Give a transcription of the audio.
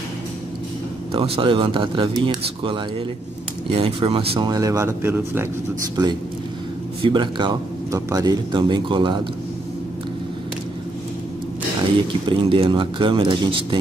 Então é só levantar a travinha, descolar ele e a informação é levada pelo reflexo do display. Fibracal do aparelho também colado. Aí aqui prendendo a câmera a gente tem